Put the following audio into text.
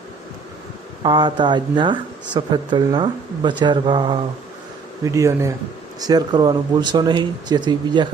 આ હતા આજના સફેદ તલના બજાર ભાવ. વિડીયોને શેર કરવાનું ભૂલશો નહીં, જેથી બીજા.